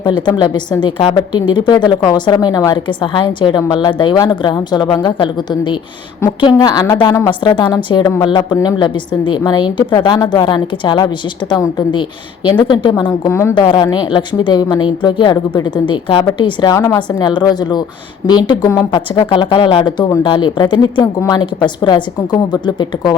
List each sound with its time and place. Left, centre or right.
0.0 s a woman's voice: centre